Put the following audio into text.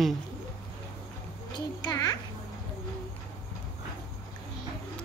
टीका।